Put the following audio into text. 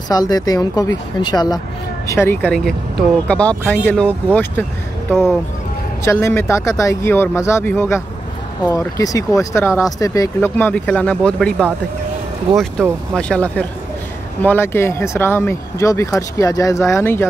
साल देते हैं उनको भी इंशाअल्लाह शरीक करेंगे। तो कबाब खाएंगे लोग, गोश्त, तो चलने में ताकत आएगी और मज़ा भी होगा। और किसी को इस तरह रास्ते पे एक लुकमा भी खिलाना बहुत बड़ी बात है। गोश्त तो माशाअल्लाह फिर मौला के इस राह में जो भी खर्च किया जाए ज़ाया नहीं जाता।